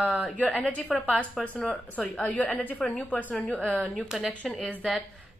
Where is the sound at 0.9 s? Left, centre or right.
Centre.